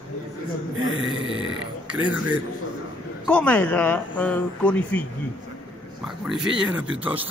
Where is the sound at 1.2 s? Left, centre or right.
Right.